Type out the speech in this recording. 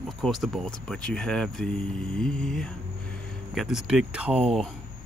Of course, the bolts, but you have got this big tall